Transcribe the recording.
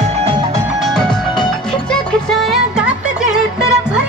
खिंचा खिंचाया गात जड़े तेरा।